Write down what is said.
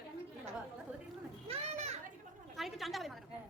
আর একটু টানতে হবে।